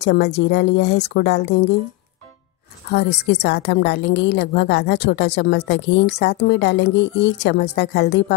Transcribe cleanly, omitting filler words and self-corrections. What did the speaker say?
चम्मच जीरा लिया है, इसको डाल देंगे। और इसके साथ हम डालेंगे लगभग आधा छोटा चम्मच तक हींग। साथ में डालेंगे 1 चम्मच तक हल्दी।